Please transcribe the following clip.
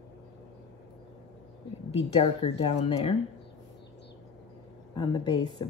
Be darker down there on the base of